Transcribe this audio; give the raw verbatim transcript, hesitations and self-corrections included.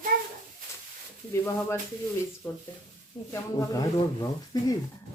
বিবাহবার্ষিকী wish করতে। কেমন ভাবে? তাই তোমার বিবাহবার্ষিকী?